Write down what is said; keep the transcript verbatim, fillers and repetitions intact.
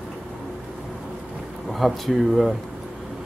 We'll have to uh,